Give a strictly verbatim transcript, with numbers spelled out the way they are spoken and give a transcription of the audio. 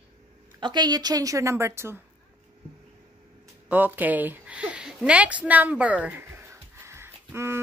Okay, you change your number two. Okay. Next number.